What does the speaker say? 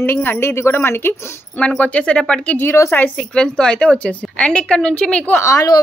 Ending అండి. ఇది కూడా మనకు వచ్చేసేటప్పటికి 0 సైజ్ సీక్వెన్స్ తో అయితే వచ్చేసింది. అండ్ ఇక్కడ నుంచి మీకు ఆల్.